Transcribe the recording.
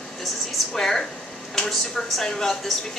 This is E Squared, and we're super excited about this week.